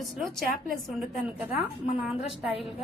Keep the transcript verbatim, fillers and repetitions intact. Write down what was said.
లో చేపలేసి వండుతాను కదా మన ఆంధ్ర స్టైల్గా.